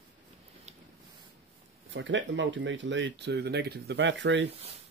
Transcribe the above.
If I connect the multimeter lead to the negative of the battery,